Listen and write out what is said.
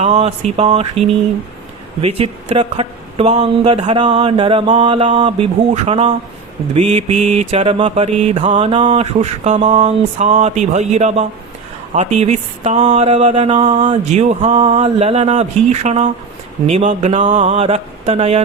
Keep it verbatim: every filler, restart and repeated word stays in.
নাসিপাশিনী। বিচিত্রখট্বাঙ্গধরা নরমালা বিভূষণা দ্বীপী চর্মপরিধানা শুষ্কমাংসাতিভৈরবা। অতিবিস্তারবদনা জিহ্বা ললনা ভীষণা নিমগ্না রক্তনয়না।